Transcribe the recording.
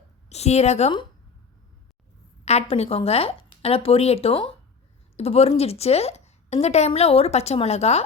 சீரகம் ஆட் பண்ணிக்கோங்க. நல்லா பொரியட்டும். இப்போ பொரிஞ்சிருச்சு. இந்த டைமில் ஒரு பச்சை மிளகா.